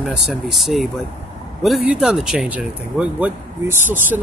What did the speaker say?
MSNBC, but what have you done to change anything? What you're still sitting